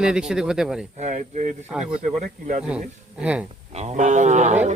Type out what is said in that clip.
এদিক সেদিক হতে পারে। হ্যাঁ, এদিক সেদিক হতে পারে, কিনা জিনিস। হ্যাঁ। মাথা।